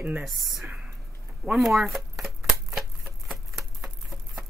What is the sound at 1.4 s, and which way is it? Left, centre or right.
Shuffling cards, centre.